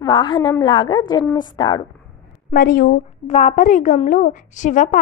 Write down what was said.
వాహనంలాగా జన్మిస్తాడు. మరియు ద్వాపరయుగంలో శివ.